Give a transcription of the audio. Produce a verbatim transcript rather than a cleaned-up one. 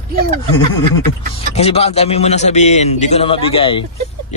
Kasi baka ang dami mo na sabihin, di ko na mabigay.